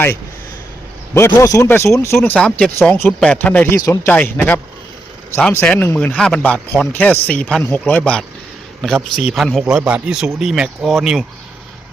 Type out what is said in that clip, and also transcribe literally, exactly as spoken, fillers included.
เบอร์โทร ศูนย์ แปด ศูนย์ ศูนย์ หนึ่ง สาม เจ็ด สอง ศูนย์ แปด ท่านใดที่สนใจนะครับ สามแสนหนึ่งหมื่นห้าพัน บาท ผ่อนแค่ สี่พันหกร้อย บาท นะครับ สี่พันหกร้อย บาท Isuzu D-Max All New.